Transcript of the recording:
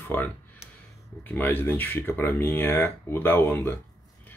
Uniforme. O que mais identifica para mim é o da onda.